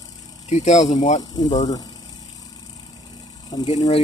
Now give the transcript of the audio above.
2,000 watt inverter. I'm getting ready.